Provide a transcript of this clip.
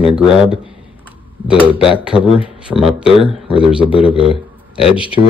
I'm going to grab the back cover from up there where there's a bit of a edge to